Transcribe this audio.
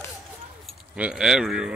Everywhere.